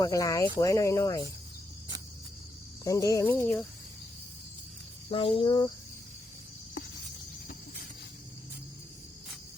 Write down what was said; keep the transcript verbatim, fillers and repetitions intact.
บักหลายหวยน้อยๆนั่นเด้มีอยู่ ไม่อยู่